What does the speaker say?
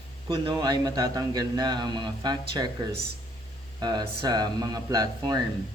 Kuno ay matatanggal na ang mga fact-checkers sa mga platform.